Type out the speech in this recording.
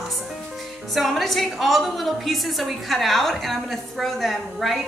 Awesome. So I'm gonna take all the little pieces that we cut out and I'm gonna throw them right